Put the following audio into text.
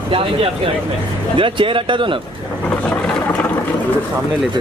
जरा चेयर हटा दो ना, उधर सामने लेते।